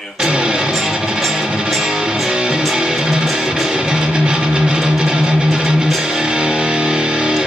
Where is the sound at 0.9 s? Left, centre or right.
Centre.